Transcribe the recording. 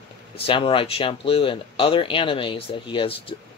Samurai Champloo, and other animes that he has.